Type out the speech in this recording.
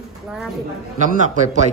150 น้ำหนักปล่อยๆ